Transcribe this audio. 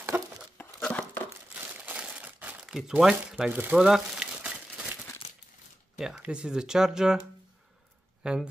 It's white like the product. Yeah, this is the charger and